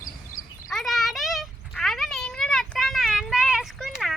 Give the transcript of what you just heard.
ఓ daddy ఆగు, నేను కూడా వస్తాను, హ్యాండ్ బ్యాగ్ వేసుకున్నా.